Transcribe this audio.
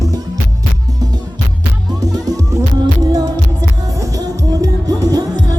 วอนลมจ้าพาคู่รักของข้า